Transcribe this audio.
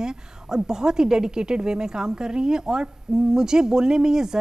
हैं और बहुत ही डेडिकेटेड वे में काम कर रही हैं। और मुझे बोलने में ये।